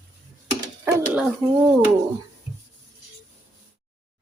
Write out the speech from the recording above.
আল্লাহু।